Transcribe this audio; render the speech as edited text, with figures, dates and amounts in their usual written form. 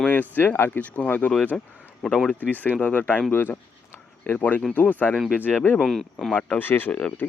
এসছে, আর কিছুক্ষণ হয়তো রয়েছে, মোটামুটি 30 সেকেন্ড হয়তো টাইম রয়েছে। এরপরে কিন্তু সাইরেন বেজে যাবে এবং মাঠটাও শেষ হয়ে যাবে, ঠিক।